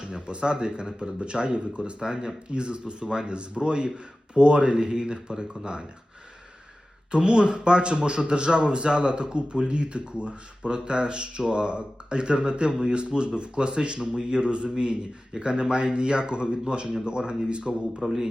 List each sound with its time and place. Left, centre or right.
0.0 s speech: right
2.5 s speech: right
7.1 s speech: right